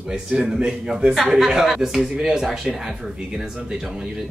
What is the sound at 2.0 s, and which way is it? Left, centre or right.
Speech, centre.